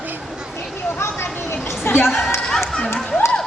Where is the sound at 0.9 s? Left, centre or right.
Left.